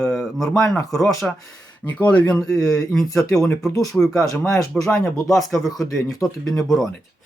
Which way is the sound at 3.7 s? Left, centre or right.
Left.